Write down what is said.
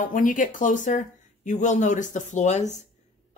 When you get closer, you will notice the flaws.